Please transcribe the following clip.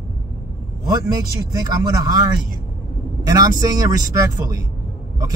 What makes you think I'm gonna hire you? And I'm saying it respectfully. Okay?